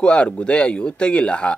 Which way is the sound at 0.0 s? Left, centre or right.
Left.